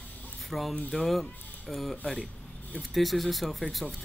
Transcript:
from the array. If this is a suffix of